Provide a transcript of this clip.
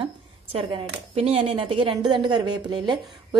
ചേർക്കാനായിട്ട്. പിന്നെ ഞാൻ ഇതിനകത്തേക്ക് 2 തണ്ട് കറിവേപ്പിലയിൽ